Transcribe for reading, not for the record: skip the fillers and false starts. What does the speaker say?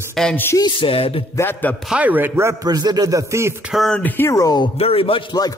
And she said that the pirate represented the thief turned hero, very much like